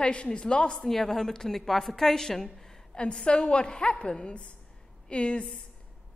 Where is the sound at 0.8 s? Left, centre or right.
Centre.